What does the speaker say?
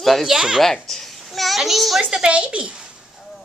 That is correct. And where's the baby?